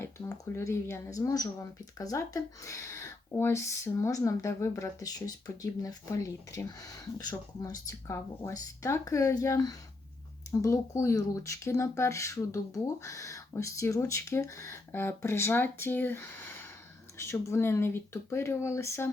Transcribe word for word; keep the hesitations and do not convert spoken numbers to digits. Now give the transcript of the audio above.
Тому кольорів я не зможу вам підказати. Ось, можна буде вибрати щось подібне в палітрі, якщо комусь цікаво. Ось так я блокую ручки на першу добу. Ось ці ручки прижаті, щоб вони не відтопирювалися.